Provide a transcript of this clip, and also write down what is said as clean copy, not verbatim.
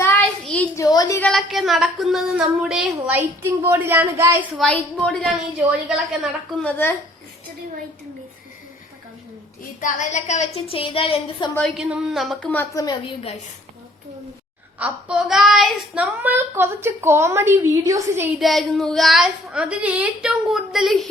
Guys, ഈ ജോലികളൊക്കെ നടക്കുന്നത് നമ്മുടെ വൈറ്റിംഗ് ബോർഡിലാണ് ഗായ്സ്. വൈറ്റ് ബോർഡിലാണ് ഈ ജോലികളൊക്കെ നടക്കുന്നത്. ഈ തറയിലൊക്കെ വെച്ച് ചെയ്താൽ എന്ത് സംഭവിക്കുന്നു നമുക്ക് മാത്രമേ അറിയൂ ഗായ്സ്. അപ്പോ ഗായ്സ്, നമ്മൾ കുറച്ച് കോമഡി വീഡിയോസ് ചെയ്തായിരുന്നു ഗായ്സ്. അതിൽ ഏറ്റവും കൂടുതൽ